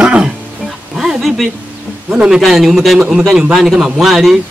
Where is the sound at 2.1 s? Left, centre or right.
Centre.